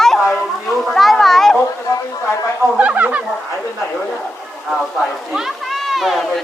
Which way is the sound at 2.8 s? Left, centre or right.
Right.